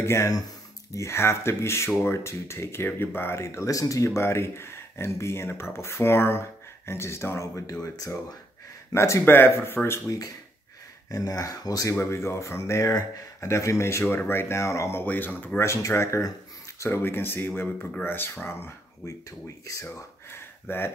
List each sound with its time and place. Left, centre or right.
0.0 s speech: left
9.2 s speech: left
11.1 s speech: left
12.0 s speech: left
15.0 s speech: left
15.6 s speech: left
16.8 s speech: left
19.6 s speech: left
20.0 s a sound: left